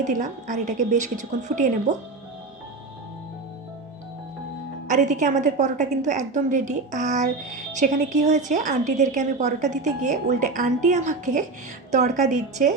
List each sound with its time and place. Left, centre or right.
0.0 s a woman's voice: right
4.9 s a woman's voice: right